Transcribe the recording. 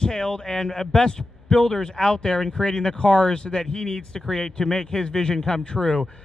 Detailed and best builders out there in creating the cars that he needs to create to make his vision come true.